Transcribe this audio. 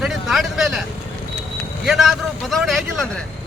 ಗಡಿ ದಾಟಿದ ಮೇಲೆ ಏನಾದರೂ ಬದಲಾವಣೆ ಆಗಿಲ್ಲ ಅಂದರೆ.